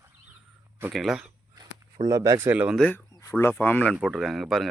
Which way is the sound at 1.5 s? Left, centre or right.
Right.